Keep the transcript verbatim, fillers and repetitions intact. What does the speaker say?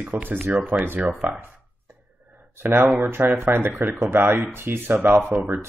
Equal to zero point zero five. So now when we're trying to find the critical value, T sub alpha over